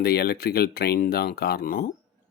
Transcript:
இந்த electrical train தான் காரணம்.